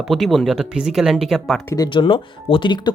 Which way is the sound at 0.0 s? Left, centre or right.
Centre.